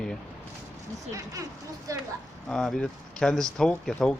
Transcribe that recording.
Yiyor? Mısırcık. Mısırlı. Ha, bir de kendisi tavuk ya, tavuk.